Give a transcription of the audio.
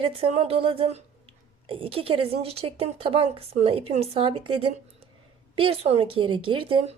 Tığıma doladım. İki kere zincir çektim. Taban kısmına ipimi sabitledim. Bir sonraki yere girdim.